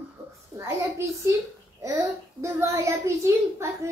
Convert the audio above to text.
À la piscine, devant la piscine, parce que.